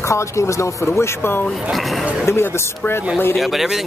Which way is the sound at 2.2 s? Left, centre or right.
Left.